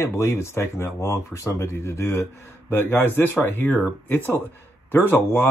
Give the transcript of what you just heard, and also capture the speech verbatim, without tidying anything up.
Can't believe it's taken that long for somebody to do it. But guys, this right here, it's a, there's a lot.